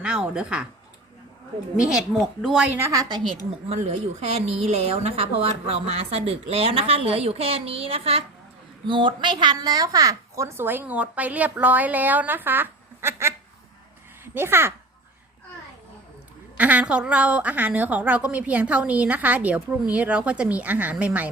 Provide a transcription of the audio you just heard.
เน่าเด้อค่ะ มีเห็ดหมกด้วยนะคะ แต่เห็ดหมกมันเหลืออยู่แค่นี้แล้วนะคะ เพราะว่าเรามาสะดึกแล้วนะคะ เหลืออยู่แค่นี้นะคะ โงดไม่ทันแล้วค่ะ คนสวยโงดไปเรียบร้อยแล้วนะคะ นี่ค่ะ อาหารของเราอาหารเหนือของเราก็มีเพียงเท่านี้นะคะ เดี๋ยวพรุ่งนี้เราก็จะมีอาหารใหม่ๆ